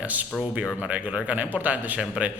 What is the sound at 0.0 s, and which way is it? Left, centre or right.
A man's voice, right.